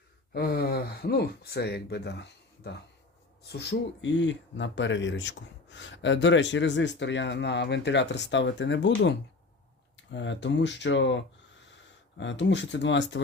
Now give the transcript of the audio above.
Ну, все якби, да. Сушу і на перевірочку. До речі, резистор я на вентилятор ставити не буду, тому що це 12.